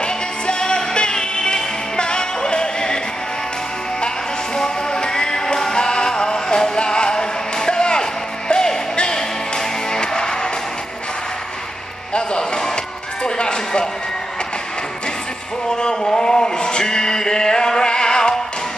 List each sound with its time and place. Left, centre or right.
0.0 s music: left
4.6 s music: centre
12.1 s music: left
15.7 s a sound: centre